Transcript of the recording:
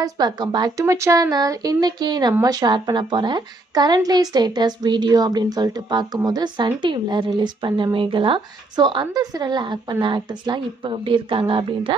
Welcome back to my channel. இன்றைக்கி நம்ம share பண்ண போகிற currently status video அப்படின்னு சொல்லிட்டு பார்க்கும்போது சன் டிவியில் ரிலீஸ் பண்ண மேகலா. ஸோ அந்த சீரியலில் ஆக்ட் பண்ண ஆக்டர்ஸ்லாம் இப்போ எப்படி இருக்காங்க அப்படின்ற